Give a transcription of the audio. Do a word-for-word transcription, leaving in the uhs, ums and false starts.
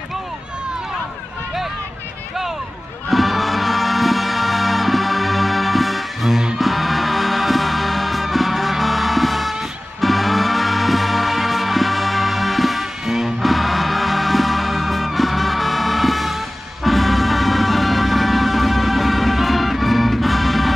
Two, two, ready, go!